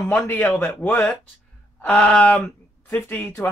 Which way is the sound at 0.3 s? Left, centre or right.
Left.